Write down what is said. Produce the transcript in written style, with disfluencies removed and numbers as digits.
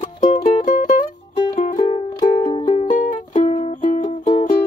(no speech)